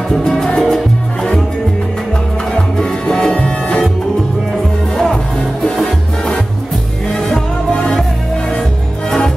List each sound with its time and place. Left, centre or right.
0.1 s music: centre
2.5 s music: centre
4.9 s music: centre